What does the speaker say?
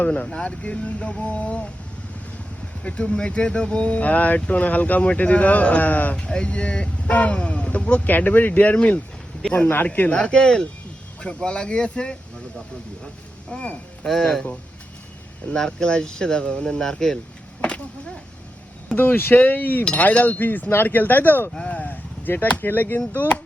হবে না। নারকেল দেবো, একটু মেটে দেবো। হ্যাঁ, একটু মানে হালকা মেটে দিয়ে দাও। হ্যাঁ। এই যে। এটা পুরো Cadbury dairy milk, নারকেল। নারকেল। গলা গিয়েছে। হ্যাঁ। হ্যাঁ। দেখো। নারকেল আসছে, দেখো, মানে নারকেল। কিন্তু সেই ভাইরাল পিস নারকেল, তাই তো? হ্যাঁ। যেটা খেলে কিন্তু।